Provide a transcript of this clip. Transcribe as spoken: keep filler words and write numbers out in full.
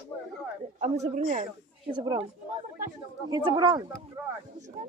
А ми забороняємо. Хід заборонено. Хід заборонено.